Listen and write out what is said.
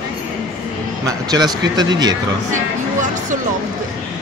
Ma c'è la scritta di dietro? Sì, you are so loved.